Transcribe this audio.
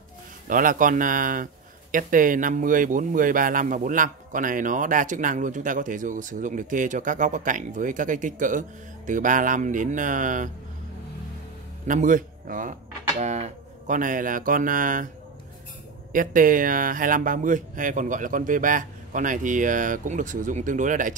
Đó là con ST50, 40, 35 và 45. Con này nó đa chức năng luôn, chúng ta có thể sử dụng để kê cho các góc các cạnh với các cái kích cỡ từ 35 đến 50. Đó. Và con này là con ST2530 hay còn gọi là con V3. Con này thì cũng được sử dụng tương đối là đại.